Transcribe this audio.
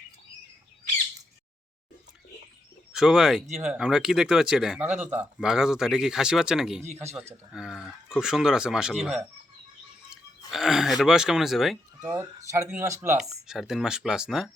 Show ভাই, জি ভাই। আমরা কি দেখতে পাচ্ছি এটা? বাঘাতোতা। বাঘা তো, এটা কি খাসি বাচ্চা নাকি? জি, খাসি বাচ্চাটা। খুব সুন্দর আছে মাশাআল্লাহ। জি ভাইয়া। এটার বয়স কেমন হয়েছে ভাই? এটা 3.5 মাস প্লাস। 3.5 মাস প্লাস না?